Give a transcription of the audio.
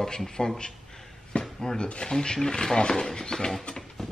Function in order to function properly. So.